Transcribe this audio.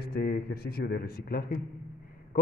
Este ejercicio de reciclaje.